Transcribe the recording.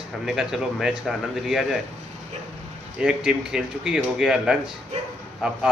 हमने कहा चलो मैच का आनंद लिया जाए। एक टीम खेल चुकी, हो गया लंच। अब।